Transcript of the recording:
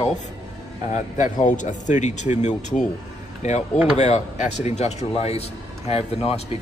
That holds a 32mm tool. Now, all of our ASSETT industrial lathes have the nice big